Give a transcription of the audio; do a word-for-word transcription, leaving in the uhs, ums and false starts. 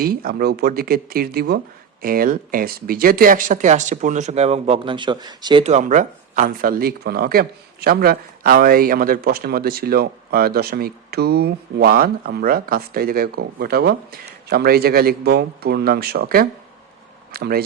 আমরা উপর দিকে তীর দিব, L S B. যেহেতু একসাথে আসছে পূর্ণ সংখ্যা এবং ভগ্নাংশ, সেহেতু আমরা আনসার লিখবো না। ওকে, আমরা এই আমাদের প্রশ্নের মধ্যে ছিল দশমিক টু ওয়ান, আমরা কাজটা এই জায়গায় গোটাবো। আমরা এই জায়গায় লিখবো পূর্ণাংশ। ওকে, আমরা এই।